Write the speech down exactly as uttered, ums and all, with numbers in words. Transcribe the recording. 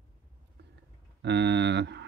Uh,